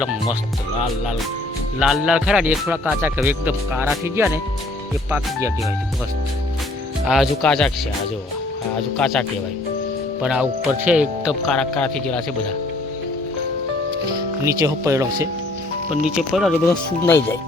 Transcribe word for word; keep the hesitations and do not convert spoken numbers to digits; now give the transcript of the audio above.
એકદમ મસ્ત લાલ લાલ લાલ લાલ ખરા ને, એ થોડા કાચા કહેવાય. એકદમ કારા થઈ ગયા ને એ પાકી ગયા કહેવાય. મસ્ત. આ હજુ કાચા છે. આ જો, આ હજુ કાચા કહેવાય, પણ આ ઉપર છે એકદમ કારા કારા થઈ ગયેલા છે બધા. નીચે હું પડ્યો છે, પણ નીચે પડ્યો ને એ બધા સુનાઈ જાય.